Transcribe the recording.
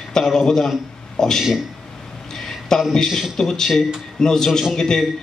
তার অবদান অসীম। তার বিশেষত্ব হচ্ছে নজরুল সঙ্গীতের।